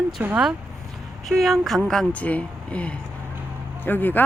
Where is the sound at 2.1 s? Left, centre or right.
Left.